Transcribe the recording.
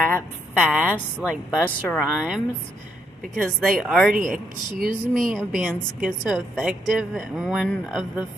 Rap fast like Busta Rhymes, because they already accused me of being schizoaffective in one of the